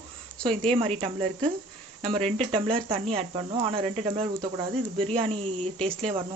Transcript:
So இதே மாதிரி டம்ளருக்கு நம்ம 2 டம்ளர் தண்ணி ஆட் பண்ணணும். ஆனால் 2 டம்ளர் ஊற்றக்கூடாது, இது பிரியாணி டேஸ்ட்லேயே வரணும்.